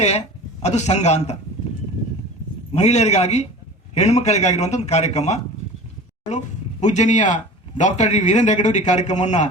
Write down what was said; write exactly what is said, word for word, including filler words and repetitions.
ಅದು ಸಂಘ ಅಂತ ಮಹಿಳೆಯರಿಗಾಗಿ, ಹೆಣ್ಮಕ್ಕಳಿಗಾಗಿರುವಂಥ ಒಂದು ಕಾರ್ಯಕ್ರಮ. ಪೂಜನೀಯ ಡಾಕ್ಟರ್ ಡಿ ವೀರೇಂದ್ರ ಹೆಗ್ಗಡೆ ಈ ಕಾರ್ಯಕ್ರಮವನ್ನ.